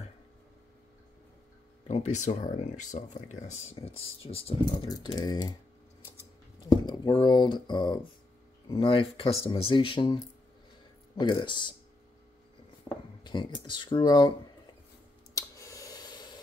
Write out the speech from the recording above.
Don't be so hard on yourself, I guess. It's just another day in the world of knife customization. Look at this. Can't get the screw out.